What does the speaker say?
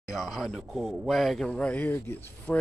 Y'all, Honda Accord wagon right here gets fresh.